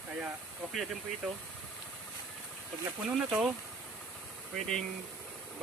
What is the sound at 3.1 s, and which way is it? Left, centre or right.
Speech, centre.